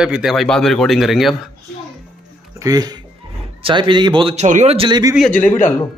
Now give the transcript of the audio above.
पीते हैं भाई, बाद में रिकॉर्डिंग करेंगे अब, क्योंकि चाय पीने की बहुत अच्छा हो रही है। और जलेबी भी है, जलेबी डाल लो।